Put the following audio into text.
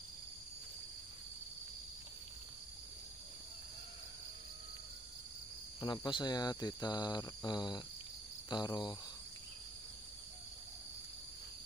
Kenapa saya taruh